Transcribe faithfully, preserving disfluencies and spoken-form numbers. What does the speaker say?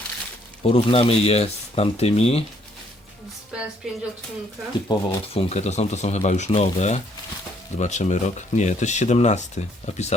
Porównamy je z tamtymi. Z P S pięć od Funke. Typowo od Funke. To są, to są chyba już nowe. Zobaczymy rok. Nie, to jest siedemnasty. A pisałem.